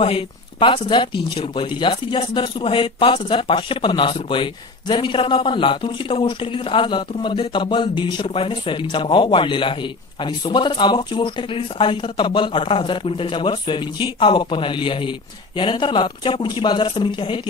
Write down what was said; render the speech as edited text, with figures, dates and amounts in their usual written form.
आहेत 5300 रुपये ते जास्तीत जास्त दर सुरू आहेत 5550 रुपये. जर मित्रांनो आपण लातूरची तर गोष्ट केली तर आज लातूरमध्ये तब्बल 150 रुपयांनी सोयाबीनचा भाव वाढलेला आहे. आणि सोबतच आवकची गोष्ट केली तर आज इथं तब्बल 18,000 क्विंटलच्या वर सोयाबीनची आवक पण आलेली आहे. यानंतर लातूरच्या पुढची बाजार समिती आहे.